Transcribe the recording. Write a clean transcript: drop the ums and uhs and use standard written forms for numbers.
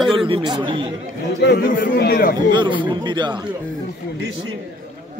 Olulimi luli Rufumbira.